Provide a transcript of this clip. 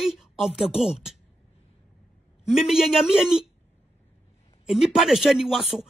Of the God. Me meyɛ Nyame ani. Nnipa na hwɛ aniwa so.